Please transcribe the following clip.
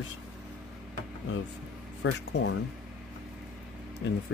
Of fresh corn in the